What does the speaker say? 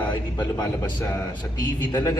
Hindi pa lumalabas sa TV talaga.